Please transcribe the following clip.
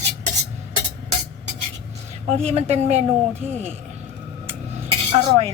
บางทีมันเป็นเมนูที่ อร่อย